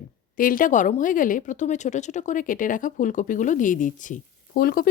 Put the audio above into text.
তেলটা গরম হয়ে গেলে প্রথমে ছোট ছোট করে কেটে রাখা ফুলকপিগুলো দিয়ে দিচ্ছি। ফুলকপি।